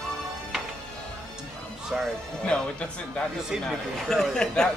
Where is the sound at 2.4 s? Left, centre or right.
Centre.